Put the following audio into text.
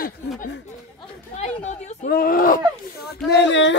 Ay, no, Dios mío. Nelly.